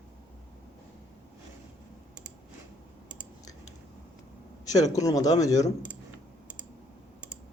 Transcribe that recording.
Şöyle kuruluma devam ediyorum.